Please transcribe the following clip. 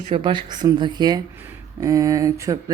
Ve baş kısımdaki çöpleri.